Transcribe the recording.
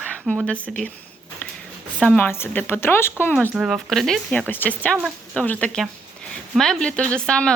Буде собі сама сюди потрошку, можливо, в кредит, якось частями. То вже таке. Меблі то вже саме.